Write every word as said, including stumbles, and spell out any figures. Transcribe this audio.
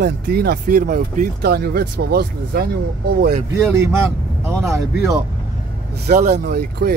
Valentina firma je u pitanju, već smo vozili za nju. Ovo je bijeli man, a ona je bio zeleno i koje.